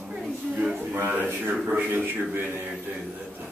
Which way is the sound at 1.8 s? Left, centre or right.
Right.